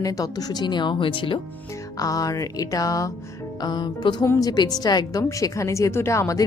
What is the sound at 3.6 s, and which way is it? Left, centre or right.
A woman's voice, left.